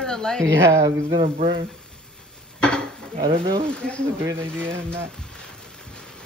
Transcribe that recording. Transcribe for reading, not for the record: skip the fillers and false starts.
Yeah, it's gonna burn. I don't know if this is a great idea or not.